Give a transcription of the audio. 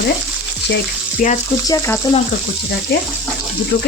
সেই পেঁয়াজ কুচি আর কাঁচা লঙ্কা কুচিটাকে দুটোকে।